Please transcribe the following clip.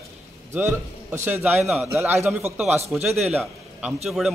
जर अशें जायना जाल्यार आयज आमी फक्त वास्कोचेच येयल्या, आमचे फुडें.